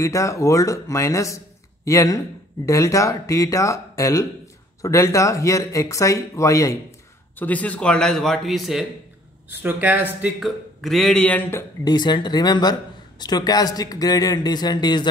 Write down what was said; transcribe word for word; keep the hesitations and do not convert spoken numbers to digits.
Theta old minus n delta theta L. So delta here xi yi. So this is called as what we say stochastic gradient descent. Remember, stochastic gradient descent is the